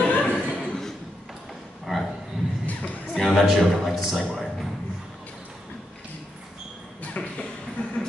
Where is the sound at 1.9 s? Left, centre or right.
Centre.